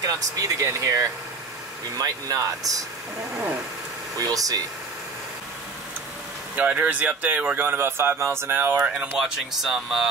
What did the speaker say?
Picking up speed again here. We might not. We will see. All right, here's the update. We're going about 5 miles an hour, and I'm watching some